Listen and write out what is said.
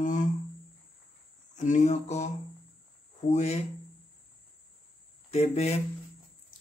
ନିୟକ ହୁଏ, ତେବେ।